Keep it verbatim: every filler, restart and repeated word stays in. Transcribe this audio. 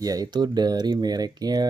Yaitu dari mereknya.